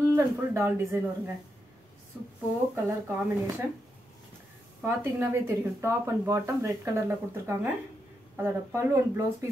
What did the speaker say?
Full and full doll design வருங்க. Super colour combination பார்த்தீங்கன்னாவே தெரியும். Top and bottom red கலரில் கொடுத்துருக்காங்க. அதோட பல்லு and blouse piece.